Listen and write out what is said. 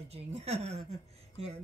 Yeah.